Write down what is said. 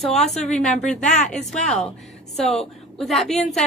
So also remember that as well. So with that being said,